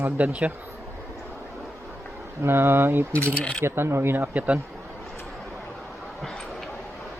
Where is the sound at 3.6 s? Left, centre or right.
Right.